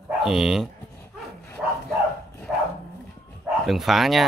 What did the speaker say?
Ừ. Đừng phá nha.